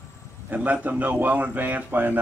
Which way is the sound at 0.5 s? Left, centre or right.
Right.